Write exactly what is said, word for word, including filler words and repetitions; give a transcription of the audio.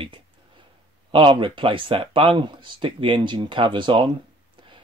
I'll replace that bung, stick the engine covers on.